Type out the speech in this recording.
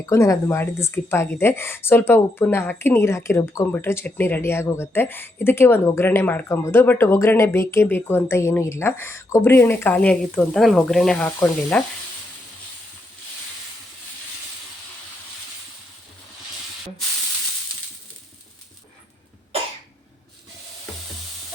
ನಾನು ಅದು ಮಾಡಿದ್ದು ಸ್ಕಿಪ್ ಆಗಿದೆ. ಸ್ವಲ್ಪ ಉಪ್ಪನ್ನು ಹಾಕಿ ನೀರು ಹಾಕಿ ರುಬ್ಕೊಂಡ್ಬಿಟ್ರೆ ಚಟ್ನಿ ರೆಡಿ ಆಗೋಗುತ್ತೆ. ಇದಕ್ಕೆ ಒಂದು ಒಗ್ಗರಣೆ ಮಾಡ್ಕೊಬೋದು. ಬಟ್ ಒಗ್ಗರಣೆ ಬೇಕೇ ಬೇಕು ಅಂತ ಏನೂ ಇಲ್ಲ. ಕೊಬ್ಬರಿ ಎಣ್ಣೆ ಖಾಲಿಯಾಗಿತ್ತು ಅಂತ ನಾನು ಒಗ್ಗರಣೆ ಹಾಕ್ಕೊಂಡಿಲ್ಲ.